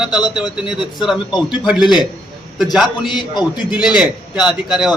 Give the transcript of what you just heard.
आलं त्यावेळी त्यांनी सर आम्ही पावती फाडलेली आहे, तर ज्या कोणी पावती दिलेली आहे त्या अधिकाऱ्यावर.